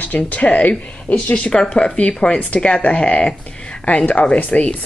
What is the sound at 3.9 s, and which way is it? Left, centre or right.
Speech, left.